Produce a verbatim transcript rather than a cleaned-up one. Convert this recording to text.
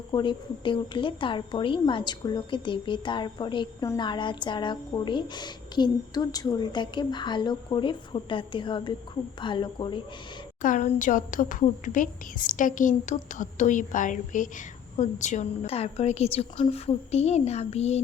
করে ফুটে উঠলে তারপরেই মাছগুলোকে দেবে। তারপরে একটু নাড়াচাড়া করে কিন্তু ঝোলটাকে ভালো করে ফোটাতে হবে, খুব ভালো করে, কারণ যত ফুটবে টেস্টটা কিন্তু ততই বাড়বে ওর জন্য। তারপরে কিছুক্ষণ ফুটিয়ে নাবিয়ে।